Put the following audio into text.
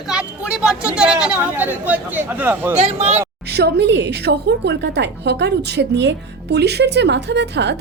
আজ 20 বছর ধরে এখানে হকারি করছে। এর মা সব মিলিয়ে শহর কলকাতায় হকার উচ্ছেদ নিয়ে পুলিশের যে মাথা ব্যথা।